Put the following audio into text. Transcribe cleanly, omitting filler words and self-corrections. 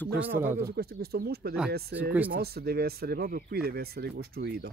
Su questo lato? No, proprio su questo MUSP deve essere rimosso, deve essere proprio qui, deve essere costruito.